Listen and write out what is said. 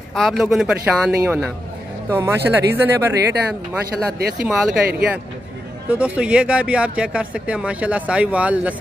आप लोगों ने परेशान नहीं होना। तो माशाल्लाह रीज़नेबल रेट है, माशाल्लाह देसी माल का एरिया है। तो दोस्तों ये गाय भी आप चेक कर सकते हैं, माशाल्लाह साहिवाल।